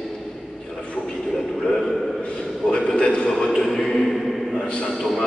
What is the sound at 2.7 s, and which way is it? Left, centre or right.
A man's voice, centre.